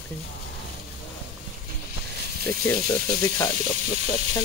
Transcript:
देखिए, मैं थोड़ा सा दिखा दूँ आप लोग को, अच्छा।